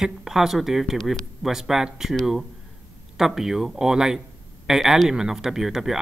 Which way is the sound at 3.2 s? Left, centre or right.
Centre.